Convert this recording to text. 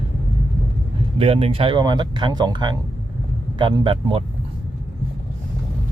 เดือนหนึ่งใช้ประมาณสักครั้งสองครั้ง กันแบตหมด